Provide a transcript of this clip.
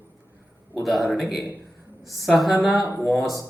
ಉದಾಹರಣೆಗೆ, Sahana was.